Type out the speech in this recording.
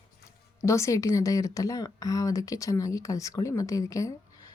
ದೋಸೆ ಹಿಟ್ಟಿನ ಹದ ಇರುತ್ತಲ್ಲ, ಆ ಅದಕ್ಕೆ ಚೆನ್ನಾಗಿ ಕಲಿಸ್ಕೊಳ್ಳಿ. ಮತ್ತು ಇದಕ್ಕೆ.